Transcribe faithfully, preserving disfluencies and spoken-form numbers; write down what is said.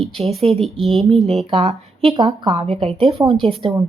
చేసేది ఏమీ లేక ఇక కావ్యకైతే ఫోన్ చేస్తూ ఉంటాడు.